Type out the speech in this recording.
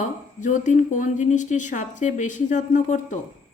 যতীন কোন জিনিসটির সবচেয়ে বেশি যত্ন করত?